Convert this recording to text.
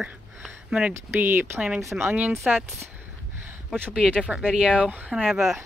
I'm going to be planting some onion sets, which will be a different video. And I have a